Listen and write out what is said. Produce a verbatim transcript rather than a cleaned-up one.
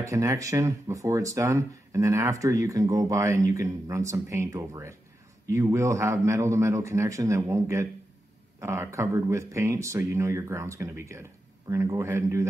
Connection before it's done, and then after you can go by and you can run some paint over it. You will have metal to metal connection that won't get uh, covered with paint, so you know your ground's gonna be good. We're gonna go ahead and do that.